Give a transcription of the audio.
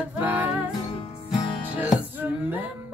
Advice. Just remember.